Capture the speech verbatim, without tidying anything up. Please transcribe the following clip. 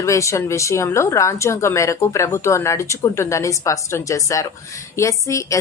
Reservation విషయంలో రాజ్యాంగం మేరకు ప్రభుత్వం నడుచుకుంటుందని స్పష్టం చేశారు. ఎస్సీ.